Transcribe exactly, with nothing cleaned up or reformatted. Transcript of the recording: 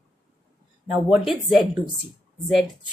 Now what did Z do? See, Z.